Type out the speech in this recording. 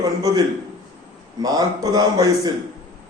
9-ൽ 40-ാം വയസ്സിൽ.